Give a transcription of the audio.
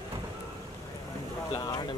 ఇట్లా.